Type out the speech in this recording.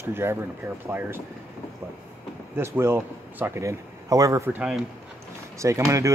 Screwdriver and a pair of pliers, but this will suck it in. However, for time's sake, I'm going to do